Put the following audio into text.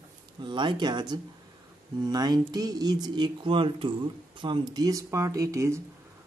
Like as 90 is equal to, from this part it is